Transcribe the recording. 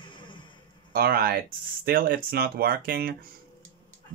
Alright, still it's not working.